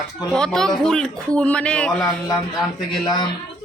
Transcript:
কত ভুল মানে জল আনলাম, আনতে গেলাম।